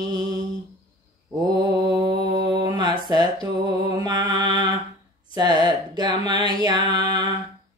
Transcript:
ഓം അസതോ മാ സദ്ഗമയ.